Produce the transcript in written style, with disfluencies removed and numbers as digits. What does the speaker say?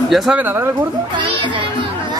¿Ya sabe nadar el gordo? Sí, ya sabemos nadar.